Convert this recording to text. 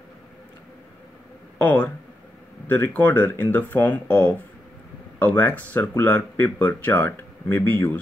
Or the recorder in the form of a wax circular paper chart may be used.